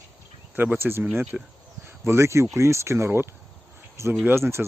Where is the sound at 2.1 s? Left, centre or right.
Right.